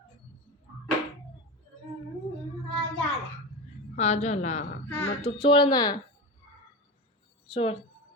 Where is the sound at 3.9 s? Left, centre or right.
Left.